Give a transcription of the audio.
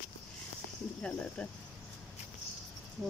দাদাটা।